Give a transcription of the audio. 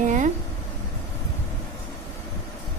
हैं।